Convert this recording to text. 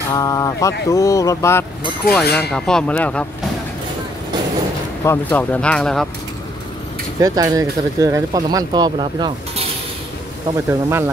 คอนตู รถบัส รถครัวอิหยังก็พร้อมมาแล้วครับ พร้อมที่จะออกเดินทางแล้วครับ เสร็จจากนี้ก็จะไปเจอกันที่ปั๊มน้ำมันต่อไปแล้วครับพี่น้อง ต้องไปเติมน้ำมัน